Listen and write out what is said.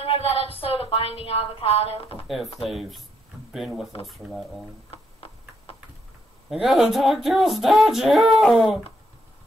Remember that episode of Binding Avocado? If they've been with us for that long. I gotta talk to a statue!